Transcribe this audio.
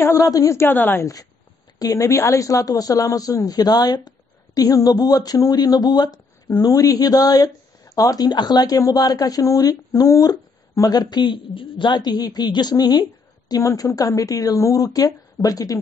حضراتن ہٕنٛز کیٛاہ دلائل چھِ کہ نبی علیہ الصلوۃ والسلام سٕنٛز ہدایت، تِہنٛز نبوت چھِ نوٗری نبوت، نوٗری ہدایت، اور تِہنٛدۍ اخلاق مبارکہ چھِ نوٗری نوٗر، مگر فی ذاتہ فی جسمہ تِمن چھُنہٕ کانٛہہ میٹیٖریل نوٗرُک کینٛہہ، بلکہِ تِم۔